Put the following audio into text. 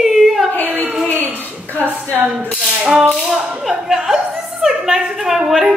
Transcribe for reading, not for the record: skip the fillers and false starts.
Hayley Paige custom design. Oh my gosh, this is like nicer than my wedding.